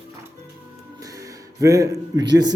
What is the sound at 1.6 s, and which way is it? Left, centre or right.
Speech, centre.